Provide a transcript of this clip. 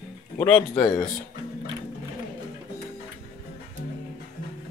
What are days?